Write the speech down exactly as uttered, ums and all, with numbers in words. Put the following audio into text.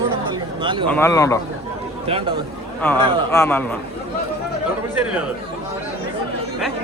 ആ, നാലെണ്ണം ഉണ്ടോ? ആ ആ, ആ നാലെണ്ണം.